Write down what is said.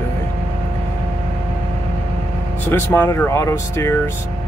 Okay. So this monitor auto steers.